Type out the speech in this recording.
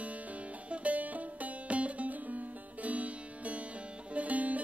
(no speech)